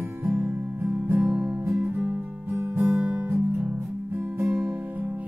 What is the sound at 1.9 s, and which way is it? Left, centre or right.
Music, right.